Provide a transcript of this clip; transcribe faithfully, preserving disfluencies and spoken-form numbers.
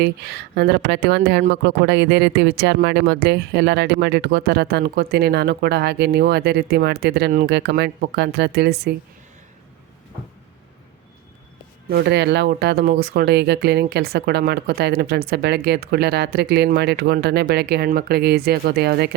ಅಂದ್ರೆ ಪ್ರತಿಯೊಂದು ಹೆಣ್ಮಕ್ಳು ಕೂಡ ಇದೇ ರೀತಿ ವಿಚಾರ ಮಾಡಿ ಮೊದಲೇ ಎಲ್ಲ ರೆಡಿ ಮಾಡಿ ಇಟ್ಕೋತಾರ ಅಂತ ಅನ್ಕೋತೀನಿ ನಾನು ಕೂಡ. ಹಾಗೆ ನೀವು ಅದೇ ರೀತಿ ಮಾಡ್ತಿದ್ರೆ ನನಗೆ ಕಮೆಂಟ್ ಮುಖಾಂತರ ತಿಳಿಸಿ. ನೋಡ್ರಿ, ಎಲ್ಲ ಊಟ ಅದು ಮುಗಿಸ್ಕೊಂಡು ಈಗ ಕ್ಲೀನಿಂಗ್ ಕೆಲಸ ಕೂಡ ಮಾಡ್ಕೋತಾ ಇದ್ದೀನಿ ಫ್ರೆಂಡ್ಸ್. ಬೆಳಗ್ಗೆ ಎದ್ದ ಕೂಡಲೇ ರಾತ್ರಿ ಕ್ಲೀನ್ ಮಾಡಿ ಇಟ್ಕೊಂಡ್ರೆ ಬೆಳಗ್ಗೆ ಹೆಣ್ಮಕ್ಳಿಗೆ ಈಸಿ ಆಗೋದು ಯಾವುದೇ.